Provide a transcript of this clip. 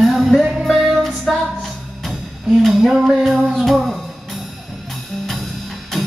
A big man's thoughts in a young man's world.